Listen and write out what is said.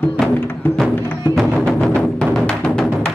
(no speech)